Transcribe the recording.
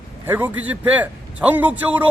태극기 집회 전국적으로.